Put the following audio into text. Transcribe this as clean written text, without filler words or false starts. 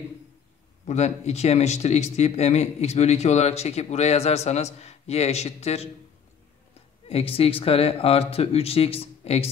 Buradan 2m eşittir x deyip m'i x bölü 2 olarak çekip buraya yazarsanız y eşittir eksi x kare artı 3x eksi.